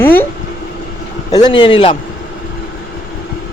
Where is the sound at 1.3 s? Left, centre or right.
Centre.